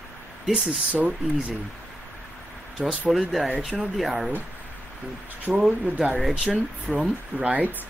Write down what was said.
This is so easy. Just follow the direction of the arrow. Control your direction from right.